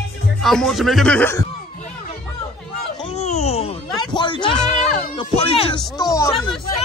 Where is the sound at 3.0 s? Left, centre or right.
Left.